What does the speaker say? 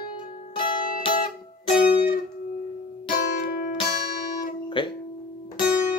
Okay.